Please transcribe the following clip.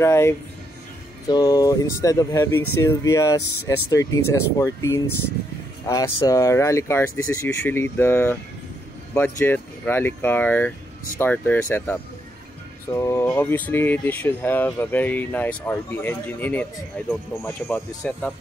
Drive. So instead of having Silvias, S13s, S14s as rally cars, this is usually the budget rally car starter setup. So obviously this should have a very nice RB engine in it. I don't know much about this setup.